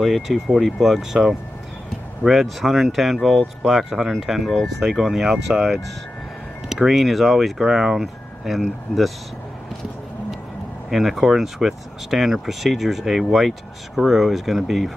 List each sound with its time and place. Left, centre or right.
0.0 s speech: centre
6.9 s speech: centre
10.9 s speech: centre